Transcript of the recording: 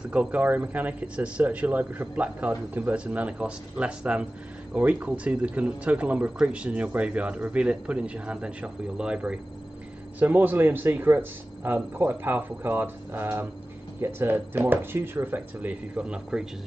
The Golgari mechanic, it says search your library for a black card with converted mana cost less than or equal to the total number of creatures in your graveyard. Reveal it, put it into your hand, then shuffle your library. So Mausoleum Secrets, quite a powerful card. You get to Demonic Tutor effectively if you've got enough creatures.